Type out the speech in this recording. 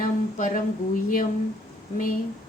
परम गुह्यम मे.